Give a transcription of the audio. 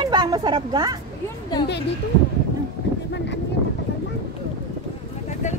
Ba ang masarap ga? Hindi, dito. Hindi man, ano yan, matagal man. Matagal.